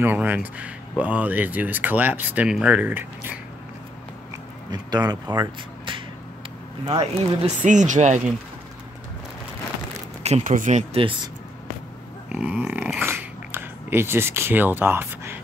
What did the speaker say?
Runs, but all they do is collapsed and murdered and thrown apart. Not even the Seadragon can prevent this. It just killed off.